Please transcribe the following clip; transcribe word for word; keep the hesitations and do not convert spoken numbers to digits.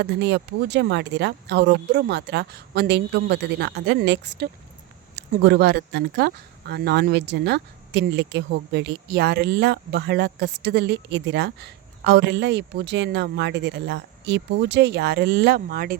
ಆರಾಧನೆಯ ಪೂಜೆ ಮಾಡಿದಿರಾ ಅವರೊಬ್ಬರು ಮಾತ್ರ ಒಂದು ಎಂಟೊಂಬತ್ತು ದಿನ, ಅಂದರೆ ನೆಕ್ಸ್ಟ್ ಗುರುವಾರದ ತನಕ ನಾನ್ ವೆಜ್ಜನ್ನು ತಿನ್ನಲಿಕ್ಕೆ ಹೋಗಬೇಡಿ. ಯಾರೆಲ್ಲ ಬಹಳ ಕಷ್ಟದಲ್ಲಿ ಇದ್ದೀರಾ ಅವರೆಲ್ಲ ಈ ಪೂಜೆಯನ್ನು ಮಾಡಿದಿರಲ್ಲ, ಈ ಪೂಜೆ ಯಾರೆಲ್ಲ ಮಾಡಿ.